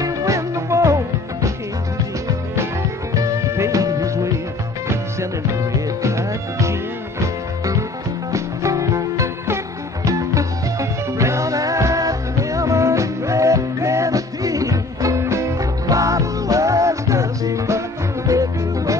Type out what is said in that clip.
When the war came to the end, he paid his way selling red-eyed gin. Brown-eyed women, red melody. The bottle was dusty, but the liquor.